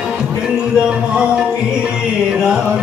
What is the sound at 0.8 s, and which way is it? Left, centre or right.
Speech, centre.